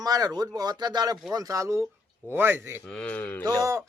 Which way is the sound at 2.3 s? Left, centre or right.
Right.